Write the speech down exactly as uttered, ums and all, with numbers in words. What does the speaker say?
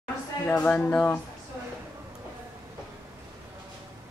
Grabando.